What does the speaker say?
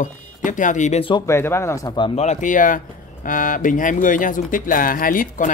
Tiếp theo thì bên shop về cho bác dòng sản phẩm đó là cái bình 20 nhá, dung tích là 2 lít. Con này.